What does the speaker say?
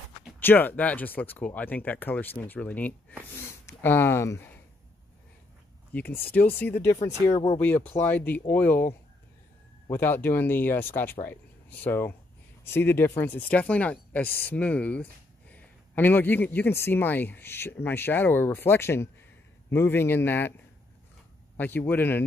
That just looks cool. I think that color scheme is really neat. You can still see the difference here where we applied the oil without doing the Scotchbrite. So see the difference. It's definitely not as smooth. I mean, look, you can see my shadow or reflection moving in that like you would in a